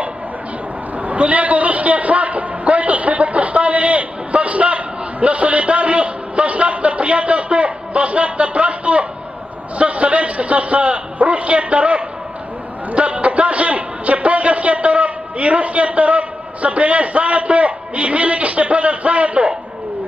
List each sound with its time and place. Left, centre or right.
0.9 s a man's voice: right